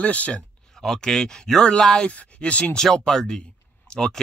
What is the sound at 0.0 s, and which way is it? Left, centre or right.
Speech, left.